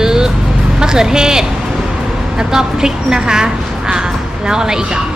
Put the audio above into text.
มะเขือเทศ แล้วก็พริกนะคะ แล้วอะไรอีกอะ